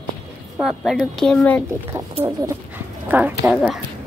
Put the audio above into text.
वहाँ पर रुकिए, मैं दिखाती हूँ जरा कांटा का।